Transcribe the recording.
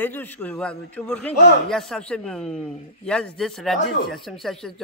Дедушку Чубургинчи, я совсем, я здесь родился, 76.